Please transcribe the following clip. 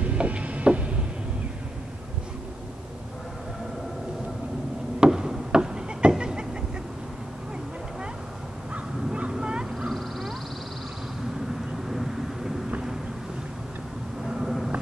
Come on, you wanna come on? You wanna come on? Huh?